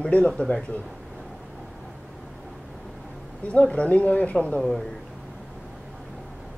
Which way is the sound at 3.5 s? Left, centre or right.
Left.